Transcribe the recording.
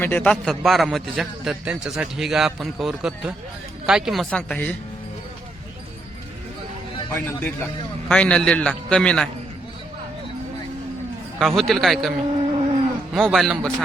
येत असतात बारामतीच्या, तर त्यांच्यासाठी ही गाय आपण कव्हर करतो. काय किंमत सांगता ह्याची? फायनल 1.5 लाख. फायनल 1.5 लाख, कमी नाही का? होतील काय कमी? मोबाईल नंबर सांग.